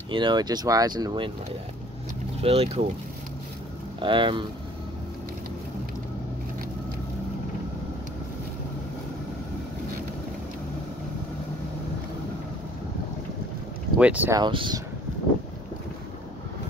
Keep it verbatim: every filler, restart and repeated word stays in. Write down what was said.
You know, it just rides in the wind like that. It's really cool. Um, Witch house.